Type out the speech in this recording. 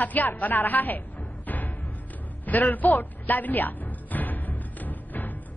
हथियार बना रहा है। Bureau report, live India.